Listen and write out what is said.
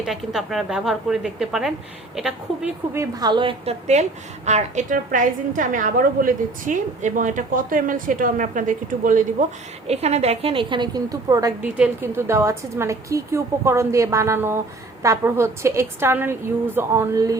এটা কিন্তু আপনারা ব্যবহার করে দেখতে পারেন। এটা খুবই খুবই ভালো একটা তেল। আর এটার প্রাইজিংটা আমি আবারও বলে দিচ্ছি এবং এটা কত ml সেটাও আমি আপনাদেরকে একটু বলে দিব। এখানে দেখেন, এখানে কিন্তু প্রোডাক্ট ডিটেল কিন্তু দেওয়া আছে, মানে কি কি উপকরণ দিয়ে বানানো, তারপর হচ্ছে external use only.